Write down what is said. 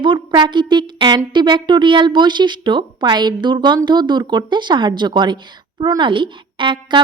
লেবুর প্রাকৃতিক অ্যান্টিব্যাকটেরিয়াল বৈশিষ্ট্য পায়ের দুর্গন্ধ দূর করতে সাহায্য করে। প্রণালী: 1 কাপ।